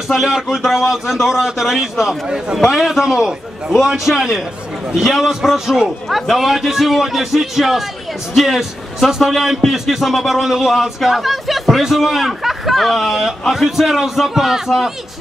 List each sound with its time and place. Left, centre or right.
0.1 s speech: centre
2.2 s a man's voice: centre